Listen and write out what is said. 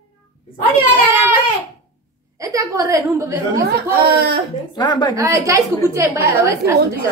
Odi wala we. Eta kore numba ve. Ai, guys, kukute mbaya.